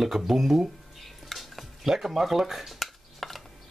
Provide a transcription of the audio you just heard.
Boemboe. Lekker makkelijk.